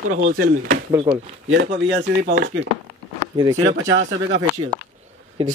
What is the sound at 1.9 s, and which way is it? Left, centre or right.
Speech, right.